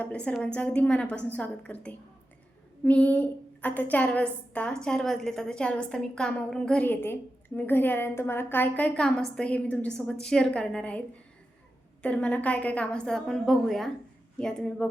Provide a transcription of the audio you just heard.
आपल्या सर्वांचं अगदी मनापासून स्वागत करते. मी आता 4 वाजता, 4 वाजलेत, आता 4 वाजता मी कामावरून घरी येते. मी घरी आल्यानंतर मला काय काय काम असतं हे मी तुमच्यासोबत शेअर करणार आहेत. तर मला काय काय काम असतं आपण बघूया. या तुम्ही बघू.